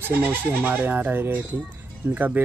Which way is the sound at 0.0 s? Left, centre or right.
Right.